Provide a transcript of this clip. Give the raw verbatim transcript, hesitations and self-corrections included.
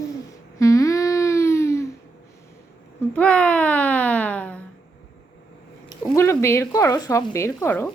হুম, বাহ, ওগুলো বের করো, সব বের করো।